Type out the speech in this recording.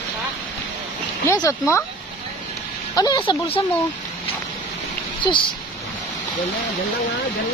Yan, suot mo? Ano yung sa bulsa mo? Sus. Diyan na, dyan lang ha, dyan.